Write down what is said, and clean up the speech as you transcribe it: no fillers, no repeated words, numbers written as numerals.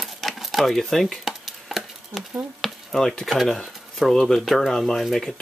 Oh, you think? Mm-hmm. I like to kind of throw a little bit of dirt on mine, make it